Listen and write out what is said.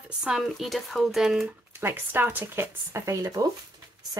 Some Edith Holden like starter kits available. So